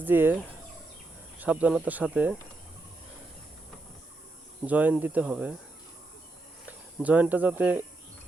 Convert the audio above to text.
দিয়ে সাবধানতার সাথে জয়েন দিতে হবে, জয়েন্টটা যাতে।